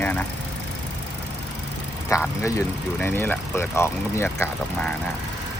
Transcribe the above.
นะ อากาศมันก็ยืนอยู่ในนี้แหละ เปิดออกมันก็มีอากาศออกมานะ